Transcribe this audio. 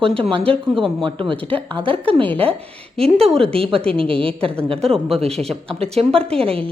கொஞ்சம் மஞ்சள் குங்குமம் மட்டும் வச்சுட்டு அதற்கு மேலே இந்த ஒரு தீபத்தை நீங்கள் ஏற்றுறதுங்கிறது ரொம்ப விசேஷம். அப்படி செம்பருத்தி இலை.